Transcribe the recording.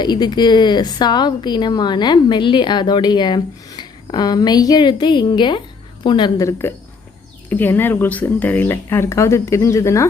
இதுக்கு சாவுக்கு இனமான மெல்லி அதோடைய மெய்யெழுத்து இங்கே புணர்ந்திருக்கு. இது என்ன ரூல்ஸ்ன்னு தெரியல, யாருக்காவது தெரிஞ்சதுன்னா.